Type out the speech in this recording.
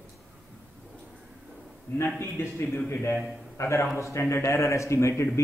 न T distributed है। अगर हम वो standard error estimated भी।